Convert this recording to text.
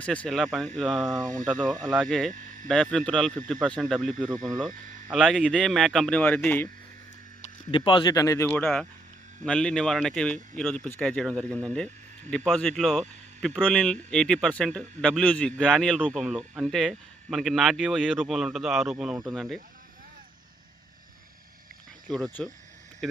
ఎలా ఉంటుందో అలాగే డయాఫ్రింతురాల్ 50% WP రూపంలో, అలాగే ఇదే మ్యాక్ కంపెనీ వారిది డిపాజిట్ అనేది కూడా నల్లి నివారణకి ఈరోజు పిచికారీ చేయడం జరిగిందండి. డిపాజిట్లో పిప్రోలిన్ 80% WG గ్రానియల్ రూపంలో, అంటే మనకి నాటివో ఏ రూపంలో ఉంటుందో ఆ రూపంలో ఉంటుందండి. చూడొచ్చు. ఇది.